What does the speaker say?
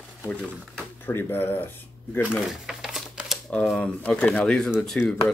Which is pretty badass. Good movie. Okay, now these are the two.